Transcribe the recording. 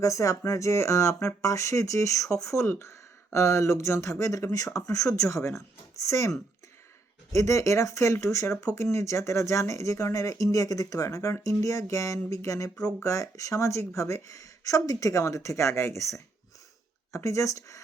কাছে আপনার পাশে যে সফল লোকজন থাকবে, এদেরকে আপনার সহ্য হবে না। সেম এরা ফেলটুস, এরা ফকিন্নির জাত, এরা জানে, যে কারণে এরা ইন্ডিয়াকে দেখতে পারে না। কারণ ইন্ডিয়া জ্ঞান, বিজ্ঞানে, প্রজ্ঞায়, সামাজিকভাবে সব দিক থেকে আমাদের থেকে আগায় গেছে। আপনি জাস্ট